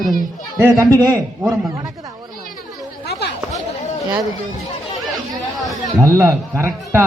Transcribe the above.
டேய் தம்பி, டேய் ஓரம். நல்லா கரெக்டா.